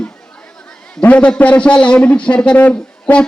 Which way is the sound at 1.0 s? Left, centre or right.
Centre.